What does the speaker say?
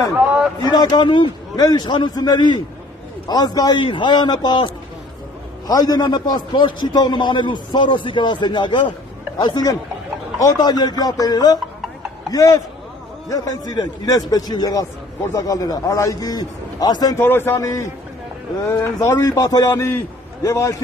Իրականում մեր իշխանություններին ազգային, հայանպաստ, հայրենանպաստ գործ չի թողնում անելու Սորոսի գրասենյակը, այսինքն օտար երկրյա տերերը եւ հենց իրենք, իրենց մեջին եղած գործակալները, Արայիկի, Արսեն Թորոսյանի, Զարուհի Բաթոյանի եւ այլ։